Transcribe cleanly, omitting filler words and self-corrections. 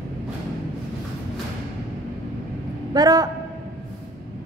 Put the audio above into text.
Baro.